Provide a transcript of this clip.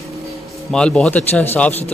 माल बहुत अच्छा है, साफ़ सुथरा।